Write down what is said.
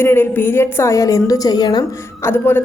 ഇതിനിടയിൽ പീരിയഡ്സ് ആയാൽ എന്തു ചെയ്യണം, അതുപോലെ.